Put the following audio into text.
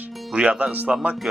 Rüyada ıslanmak.